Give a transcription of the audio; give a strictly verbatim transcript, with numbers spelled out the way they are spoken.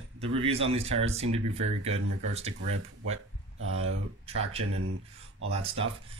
The reviews on these tires seem to be very good in regards to grip, wet uh, traction, and all that stuff.